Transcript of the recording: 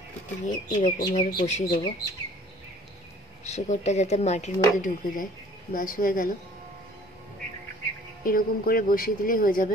দিয়ে এরকমভাবে বসিয়ে দেবো, শিকড়টা যাতে মাটির মধ্যে ঢুকে যায়। ব্যাস হয়ে গেল। এরকম করে বসিয়ে দিলেই হয়ে যাবে।